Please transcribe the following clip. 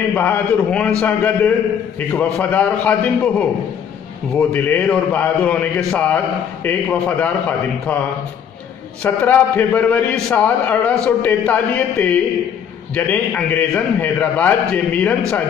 बहादुर हुअण सां गॾु हिकु वफ़ादार ख़ादिम बि हो। वो दिलेर और बहादुर होने के साथ एक वफ़ादार ख़ादिम था। 17 फरवरी साल 1843 ते जॾहिं अंग्रेज़नि हैदराबाद जे मीरनि सां।